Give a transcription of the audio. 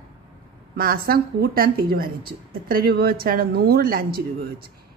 മാസം കൂട്ടാൻ തീരുമാനിച്ചു. എത്ര രൂപ വെച്ചാണ്? 100-ൽ 5 രൂപ വെച്ച്.